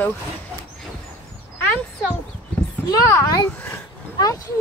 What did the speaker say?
I'm so small. I can.